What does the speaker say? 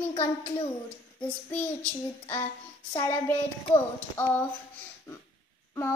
Me conclude the speech with a celebrated quote of